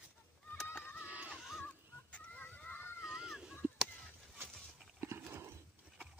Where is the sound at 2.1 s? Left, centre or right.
Left.